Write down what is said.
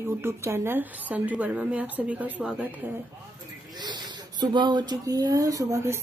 YouTube channel Sanju Verma में आप सभी का स्वागत है। सुबह हो चुकी है, सुबह के।